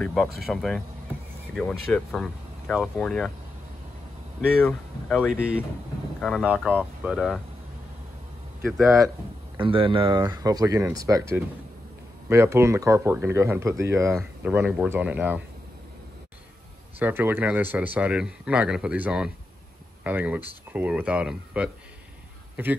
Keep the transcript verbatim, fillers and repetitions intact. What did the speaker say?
bucks or something. You get one shipped from California. New L E D, kind of knockoff, but uh, get that and then uh, hopefully get it inspected. But yeah, pulling the carport, gonna go ahead and put the, uh, the running boards on it now. So after looking at this, I decided I'm not gonna put these on. I think it looks cooler without them. But if you